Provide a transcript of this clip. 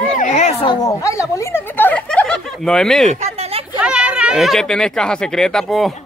¿Qué es eso, vos? Ay, la bolina, ¿qué tal? Noemí. Es que tenés caja secreta, po.